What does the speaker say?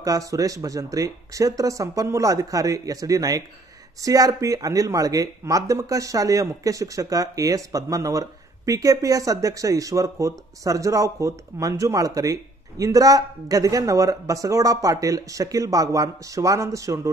ಸುರೇಶ್ ಭಜಂತ್ರಿ, ಕ್ಷೇತ್ರ ಸಂಪನ್ಮೂಲ ಅಧಿಕಾರಿ SD Naik, CRP Anil Malge, ಮಾಧ್ಯಮಿಕ ಶಾಲೆಯ ಮುಖ್ಯ ಶಿಕ್ಷಕ ಎಎಸ್ ಪದ್ಮನ್ನವರ್, ಪಿಕೆಪಿಎಸ್ ಅಧ್ಯಕ್ಷ ಈಶ್ವರ್ ಖೋತ್, ಸರ್ಜರಾವ್ ಖೋತ್, ಮಂಜು ಮಾಳ್ಕರಿ, ಇಂದಿರಾ ಗದಗನ್ನವರ್, ಬಸಗೌಡ ಪಾಟೀಲ್, ಶಕೀಲ್ ಬಾಗ್ವಾನ್, ಶಿವಾನಂದ ಶೋಂಡೂರ್.